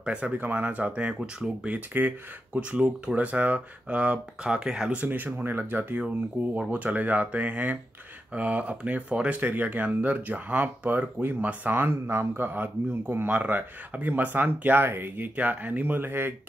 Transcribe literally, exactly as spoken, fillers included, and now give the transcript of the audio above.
पैसा भी कमाना चाहते हैं। कुछ लोग बेच के, कुछ लोग थोड़ा सा खा के हैलुसिनेशन होने लग जाती है उनको और वो चले जाते हैं अपने फॉरेस्ट एरिया के अंदर, जहाँ पर कोई मसान नाम का आदमी उनको मार रहा है। अब ये मसान क्या है, ये क्या एनिमल है?